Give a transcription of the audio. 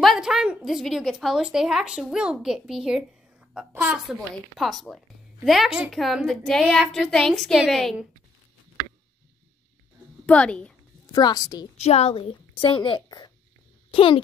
By the time this video gets published, they actually will be here. Possibly. Possibly. They actually come the day after Thanksgiving. Buddy, Frosty, Jolly, St. Nick, Candy.